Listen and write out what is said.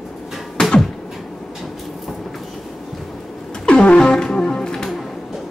(no speech)